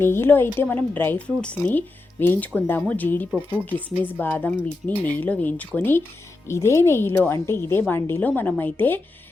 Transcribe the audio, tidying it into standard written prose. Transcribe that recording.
నెయ్యిలో అయితే మనం డ్రై ఫ్రూట్స్ని వేయించుకుందాము. జీడిపప్పు, కిస్మిస్, బాదం వీటిని నెయ్యిలో వేయించుకొని ఇదే నెయ్యిలో అంటే ఇదే బాండీలో మనమైతే